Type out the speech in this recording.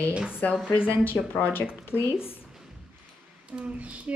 So present your project, please. Here.